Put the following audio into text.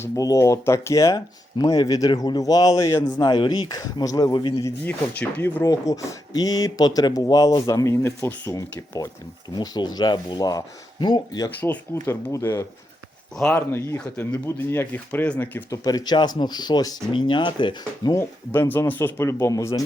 Було таке. Ми відрегулювали, я не знаю, рік, можливо, він від'їхав чи півроку, і потребувало заміни форсунки потім, тому що вже була. Ну, якщо скутер буде гарно їхати, не буде ніяких признаків, то передчасно щось міняти. Ну, бензонасос по-любому замінити.